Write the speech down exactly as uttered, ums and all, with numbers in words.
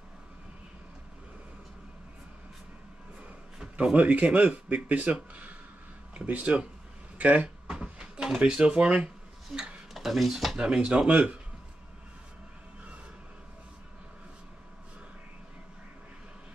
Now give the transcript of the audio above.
Don't move. You can't move. Be, be still. Be still. Okay? Can you be still for me? That means, that means don't move.